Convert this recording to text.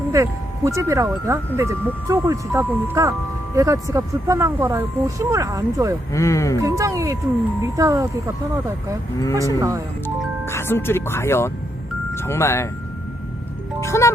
근데 고집이라고 해야 되나? 근데 이제 목 쪽을 주다 보니까 얘가 지가 불편한 걸 알고 힘을 안 줘요. 굉장히 좀 리드하기가 편하다 할까요? 훨씬 나아요. 가슴줄이 과연 정말 편한